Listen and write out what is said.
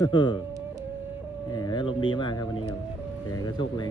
แหมอารมณ์ดีมากครับวันนี้ครับ แต่ก็โชคแรง